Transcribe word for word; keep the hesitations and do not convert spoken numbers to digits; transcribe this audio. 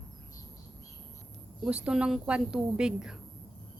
Gusto ng kwan tubig.